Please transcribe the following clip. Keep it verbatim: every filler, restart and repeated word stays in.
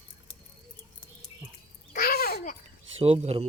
Sivaperuman.